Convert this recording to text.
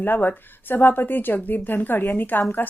लावत सभापती जगदीप धनखड यांनी कामकाज.